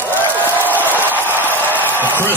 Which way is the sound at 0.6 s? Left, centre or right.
Left.